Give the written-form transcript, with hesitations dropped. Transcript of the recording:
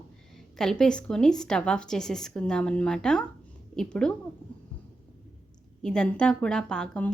కలిపేసుకొని stove off చేసేసుకుందాం అన్నమాట. ఇప్పుడు ఇదంతా కూడా పాకం.